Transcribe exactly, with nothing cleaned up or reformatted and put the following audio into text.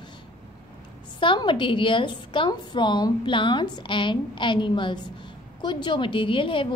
Some materials come from plants and animals. कुछ जो material है वो।